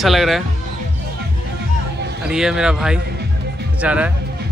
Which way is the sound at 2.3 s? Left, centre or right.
Centre.